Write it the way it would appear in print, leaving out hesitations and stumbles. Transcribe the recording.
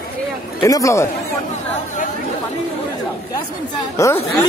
என்ன ஃப்ளவர்?